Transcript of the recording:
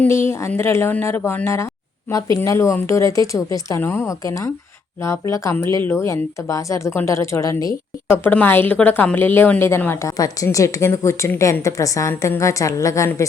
అండి, అందరూ ఎలా ఉన్నారు? బాగున్నారా? మా పిన్నలు హోమ్ టూర్ అయితే చూపిస్తాను, ఓకేనా? లోపల కమ్మలిల్లు ఎంత బాగా సర్దుకుంటారో చూడండి. అప్పుడు మా ఇల్లు కూడా కమ్మలిల్లే ఉండేది అనమాట. పచ్చని చెట్టు కింద కూర్చుంటే ఎంత ప్రశాంతంగా చల్లగా అనిపిస్తుంది.